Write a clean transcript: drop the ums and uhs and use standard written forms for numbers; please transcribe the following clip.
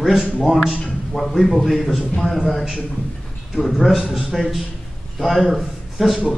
RISC launched what we believe is a plan of action to address the state's dire fiscal